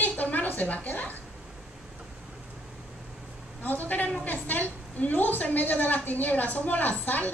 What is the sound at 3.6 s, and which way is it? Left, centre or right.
A woman's voice, left.